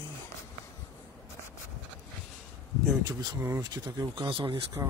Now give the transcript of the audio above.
Neviem, čo by som vám ešte také ukázal dneska.